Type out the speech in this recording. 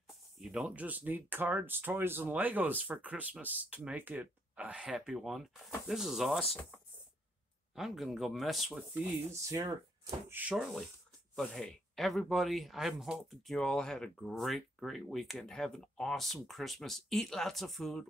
You don't just need cards, toys, and Legos for Christmas to make it a happy one. This is awesome. I'm going to go mess with these here shortly. But hey, everybody, I'm hoping you all had a great, great weekend. Have an awesome Christmas. Eat lots of food.